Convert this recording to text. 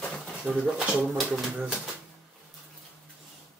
Şöyle bir açalım bakalım biraz.